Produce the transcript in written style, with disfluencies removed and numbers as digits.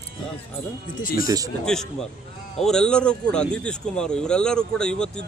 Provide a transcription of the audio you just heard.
ಅದು ನಿತೀಶ್ ಕುಮಾರ್ ಅವರೆಲ್ಲರೂ ಕೂಡ, ನಿತೀಶ್ ಕುಮಾರ್ ಇವರೆಲ್ಲರೂ ಕೂಡ ಇವತ್ತಿದ್ದ.